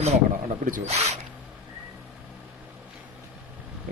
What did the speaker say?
നോക്കണം, കണ്ടോ, പിടിച്ചു.